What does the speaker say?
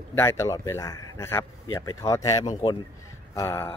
ได้ตลอดเวลานะครับ อย่าไปท้อแท้บางคน